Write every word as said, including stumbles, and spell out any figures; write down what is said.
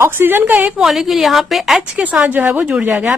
Oxygen का एक molecule यहाँ पे H के साथ जो है वो जुड़ जाएगा।